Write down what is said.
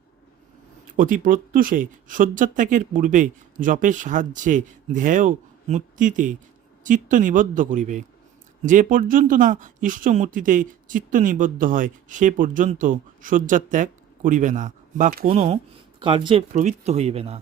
অতি প্রত্যুষে শয্যাত্যাগের পূর্বে জপের সাহায্যে ধ্যেয় মূর্তিতে চিত্ত নিবদ্ধ করিবে। যে পর্যন্ত না ইষ্টমূর্তিতে চিত্ত নিবদ্ধ হয়, সে পর্যন্ত শয্যাত্যাগ করিবে না বা কোনো কার্যে প্রবৃত্ত হইবে না।